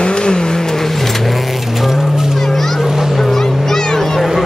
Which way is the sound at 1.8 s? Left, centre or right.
Centre.